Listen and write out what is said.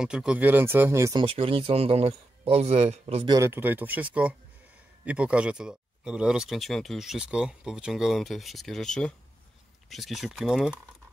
Mam tylko dwie ręce, nie jestem ośmiornicą, dam na pauzę, rozbiorę tutaj to wszystko i pokażę co da. Dobra, rozkręciłem tu już wszystko, powyciągałem te wszystkie rzeczy. Wszystkie śrubki mamy.